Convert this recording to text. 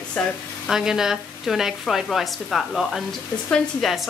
So I'm gonna do an egg fried rice with that lot, and there's plenty there, so